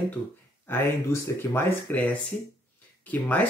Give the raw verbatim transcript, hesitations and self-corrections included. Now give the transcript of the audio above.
É a indústria que mais cresce, que mais